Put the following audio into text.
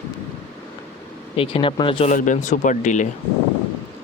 এখানে আপনারা চলে আসবেন সুপার ডিলে।